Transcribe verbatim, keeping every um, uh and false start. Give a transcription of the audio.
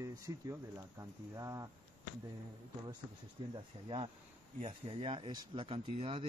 Sitio, de la cantidad de todo esto que se extiende hacia allá y hacia allá, es la cantidad de